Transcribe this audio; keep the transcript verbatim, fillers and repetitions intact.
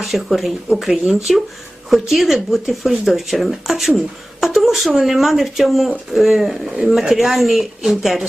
Наших українців хотіли бути фольксдойчерами. А чому? А тому, що вони мали в цьому е, матеріальний інтерес.